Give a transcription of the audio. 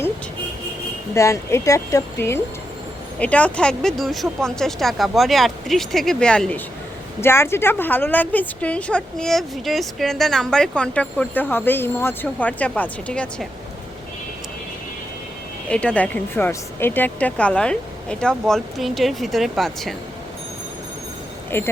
দেন এটা একটা প্রিন্ট, এটাও থাকবে 250 টাকা, বডি 38 থেকে 42। যার যেটা ভালো লাগবে স্ক্রিনশট নিয়ে ভিডিও স্ক্রিনে দেওয়া নাম্বারে কন্ট্যাক্ট করতে হবে। ইমো আছে, হোয়াটসঅ্যাপ আছে, ঠিক আছে? এটা দেখেন ফার্স্ট, এটা একটা কালার, এটাও বল প্রিন্টের ভিতরে পাচ্ছেন। এটা।